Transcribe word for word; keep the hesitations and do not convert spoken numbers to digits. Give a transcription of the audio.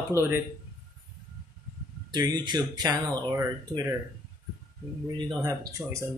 Upload it to your YouTube channel or Twitter. You really don't have a choice.